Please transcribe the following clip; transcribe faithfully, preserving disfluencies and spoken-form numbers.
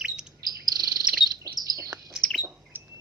(no speech)